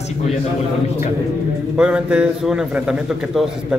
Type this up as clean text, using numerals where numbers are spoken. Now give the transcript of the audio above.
Ya en el voleibol mexicano. Obviamente es un enfrentamiento que todos esperamos.